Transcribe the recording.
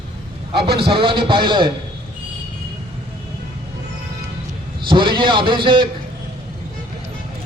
आपण सर्वांनी पाहिलंय, स्वर्गीय अभिषेक.